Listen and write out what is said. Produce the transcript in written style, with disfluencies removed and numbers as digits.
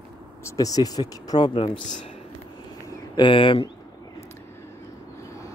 Specific problems.